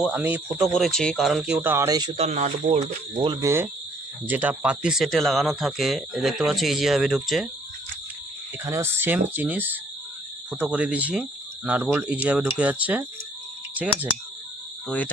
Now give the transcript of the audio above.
আমি ফুটো করেছি কারণ কি ওটা 2.5 সুতার নাট বোল্ট গলবে, যেটা পাতি সেটে লাগানো থাকে। দেখতে পাচ্ছি ইজিভাবে ঢুকছে। এখানেও সেম জিনিস ফুটো করে দিয়েছি, নাট বোল্ট ইজিভাবে ঢুকে যাচ্ছে, ঠিক আছে। তো এটা।